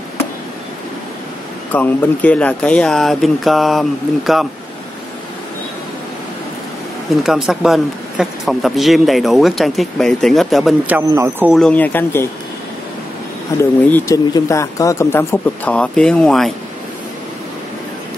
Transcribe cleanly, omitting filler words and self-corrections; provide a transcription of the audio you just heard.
Còn bên kia là cái Vincom sát bên, các phòng tập gym đầy đủ các trang thiết bị tiện ích ở bên trong nội khu luôn nha các anh chị. Ở đường Nguyễn Duy Trinh của chúng ta có cơm 8 phút Lộc Thọ phía ngoài.